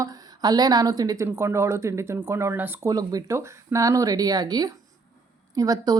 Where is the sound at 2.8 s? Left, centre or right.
Right.